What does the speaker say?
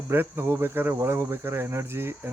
Breath ಹೋಗ್ಬೇಕಾದ್ರೆ, ಒಳಗೆ ಹೋಗ್ಬೇಕಾದ್ರೆ ಎನರ್ಜಿ.